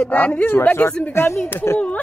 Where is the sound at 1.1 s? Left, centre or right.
Left.